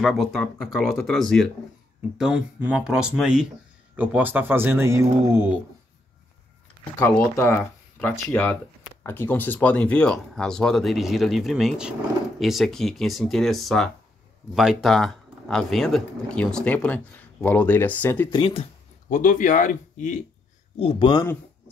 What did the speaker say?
Vai botar a calota traseira. Então, numa próxima aí, eu posso estar fazendo aí o calota prateada. Aqui, como vocês podem ver, ó, as rodas dele giram livremente. Esse aqui, quem se interessar, vai estar à venda daqui a uns tempos, né? O valor dele é 130, rodoviário e urbano.